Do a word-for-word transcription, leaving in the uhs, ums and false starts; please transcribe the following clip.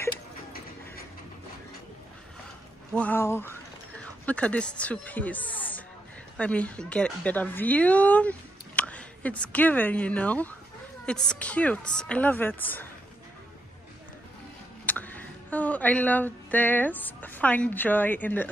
Wow, look at this two piece. Let me get a better view. It's given, you know. It's cute. I love it. Oh, I love this. Find joy in the